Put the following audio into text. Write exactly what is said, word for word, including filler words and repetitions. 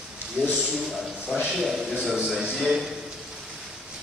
Yesu adufashe. Yesu atusaidie.